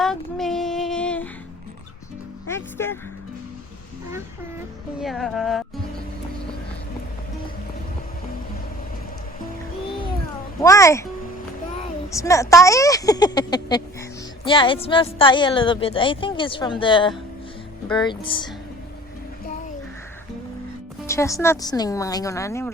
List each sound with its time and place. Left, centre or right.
0.0 s child singing: centre
2.5 s a woman's voice: centre
4.9 s speech: centre
10.6 s a woman's voice: centre
12.1 s a woman's voice: centre
21.1 s a woman's voice: centre